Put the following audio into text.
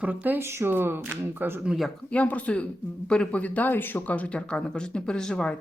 Про те, що кажу, ну як, я вам просто переповідаю, що кажуть аркани. Кажуть, не переживайте.